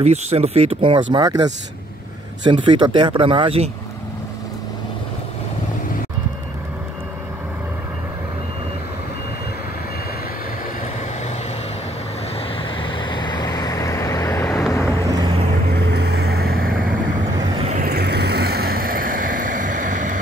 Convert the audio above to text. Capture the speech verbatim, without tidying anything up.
Serviço sendo feito com as máquinas, sendo feito a terraplanagem.